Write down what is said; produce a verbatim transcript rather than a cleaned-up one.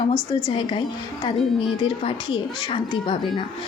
সমস্ত জায়গায় তাদের মেয়েদের পাঠিয়ে শান্তি পাবে না।